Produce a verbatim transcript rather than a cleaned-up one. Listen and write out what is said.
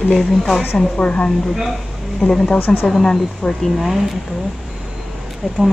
eleven thousand four hundred, eleven thousand seven hundred forty-nine. Ito. Itong